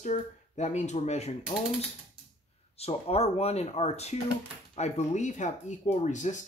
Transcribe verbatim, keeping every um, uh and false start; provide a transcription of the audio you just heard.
That means we're measuring ohms. So R one and R two, I believe, have equal resistance.